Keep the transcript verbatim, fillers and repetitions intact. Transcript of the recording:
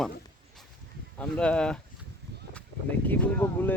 আমরা মানে কি বলবো বলে।